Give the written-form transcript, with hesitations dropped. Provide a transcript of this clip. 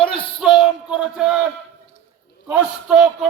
পরিশ্রম করেছেন, কষ্ট।